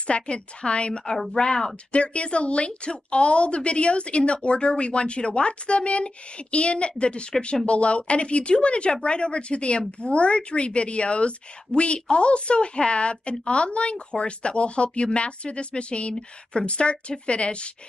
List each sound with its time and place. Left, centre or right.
0.0 s a woman's voice: left
1.9 s a woman's voice: left